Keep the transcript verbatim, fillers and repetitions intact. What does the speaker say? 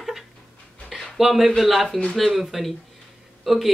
Why am I even laughing? It's not even funny. Okay.